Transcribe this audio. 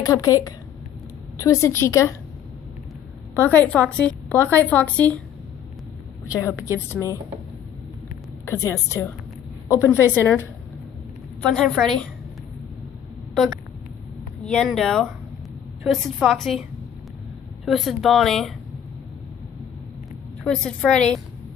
Cupcake, Twisted Chica, Black Light Foxy, Black Light Foxy, which I hope he gives to me, because he has two. Open Face Innard, Funtime Freddy, Book, Yendo, Twisted Foxy, Twisted Bonnie, Twisted Freddy.